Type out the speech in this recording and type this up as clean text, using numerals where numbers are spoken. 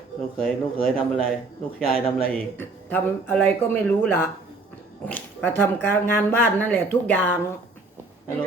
ลูกเขยทำอะไร ลูกชายทำอะไรอีก ทำอะไรก็ไม่รู้ละก็ทำการงานบ้านนั่นแหละทุกอย่าง